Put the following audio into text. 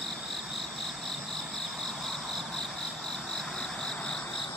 (no speech)